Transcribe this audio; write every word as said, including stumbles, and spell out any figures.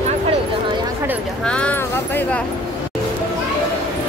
यहाँ खड़े हो जाओ, हाँ यहाँ खड़े हो जाओ, हाँ वाह भाई वाह।